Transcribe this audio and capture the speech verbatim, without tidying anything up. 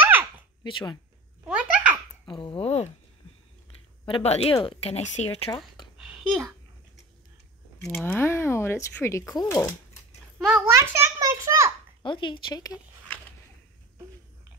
Which one? Want that? Oh. What about you? Can I see your truck? Yeah. Wow, that's pretty cool. Mom, watch out my truck. Okay, check it.